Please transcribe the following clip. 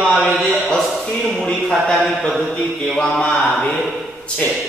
આવે છે? અસ્થિર મૂડી ખાતાની પદ્ધતિ કહેવામાં આવે છે.